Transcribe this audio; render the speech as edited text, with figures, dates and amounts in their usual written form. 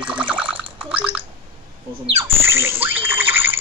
放心。